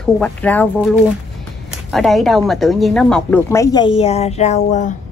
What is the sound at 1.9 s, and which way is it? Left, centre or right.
A woman's voice, centre.